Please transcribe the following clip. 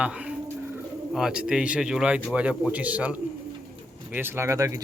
আজ 23শে জুলাই 2025 সাল। বেশ লাগাতার কিছু।